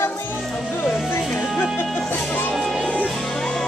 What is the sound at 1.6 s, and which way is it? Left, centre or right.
Music, left.